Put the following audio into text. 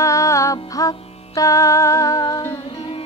Bhakta.